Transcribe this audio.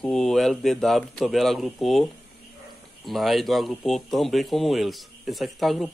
O LDW também ela agrupou, mas não agrupou tão bem como eles. Esse aqui tá agrupando.